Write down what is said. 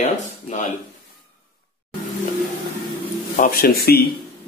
Ions 4. Option C.